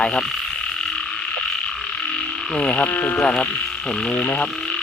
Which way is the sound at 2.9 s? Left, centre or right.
Left.